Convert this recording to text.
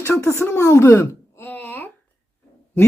Çantasını mı aldın? Evet.